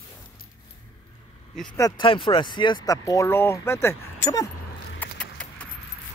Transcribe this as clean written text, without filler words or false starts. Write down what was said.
It's not time for a siesta, Polo. Vente, come on.